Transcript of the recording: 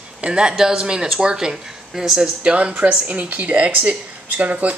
And that does mean it's working. And it says done, press any key to exit. I'm just going to click